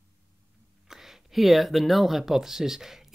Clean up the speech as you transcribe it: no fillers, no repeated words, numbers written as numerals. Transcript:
Here, the null hypothesis